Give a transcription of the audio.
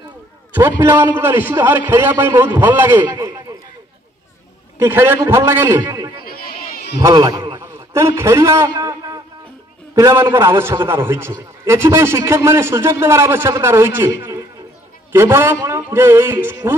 ଛୋଟ ପିଲାମାନଙ୍କୁ ତ ନିଶ୍ଚିତ ଭାବରେ ଖେଳିବା ପାଇଁ ବହୁତ ଭଲ ଲାଗେ କି ଖେଳିବାକୁ ଭଲ ଲାଗେନି? ଭଲ ଲାଗେ। ତେଣୁ ଖେଳିବା ପିଲାମାନଙ୍କର ଆବଶ୍ୟକତା ରହିଛି। ଏଥିପାଇଁ ଶିକ୍ଷକମାନେ ସୁଯୋଗ ଦେବାର ଆବଶ୍ୟକତା ରହିଛି। କେବଳ ଯେ ଏଇ ସ୍କୁଲ।